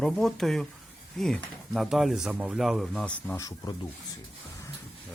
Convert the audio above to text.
Роботою і надалі замовляли в нас нашу продукцію.